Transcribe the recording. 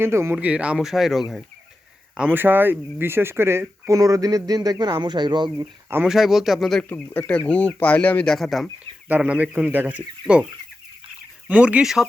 কিন্তু মুরগির আমশায় রোগ হয়। আমশায় বিশেষ করে 15 দিনের দিন দেখবেন আমশায় রোগ। আমশায় বলতে আপনাদের একটু একটা গু পাইলে আমি দেখাতাম, দাঁড়ান আমি এক্ষুনি দেখাচ্ছি। ও মুরগির সব।